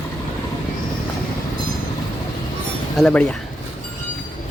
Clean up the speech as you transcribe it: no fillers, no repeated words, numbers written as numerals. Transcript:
હાલે બઢિયા.